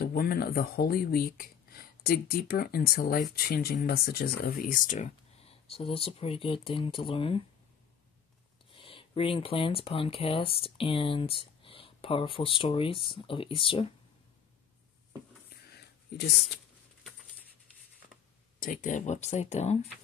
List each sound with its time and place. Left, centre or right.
0.0 s speech: left
8.7 s speech: left
16.1 s speech: left
18.6 s speech: left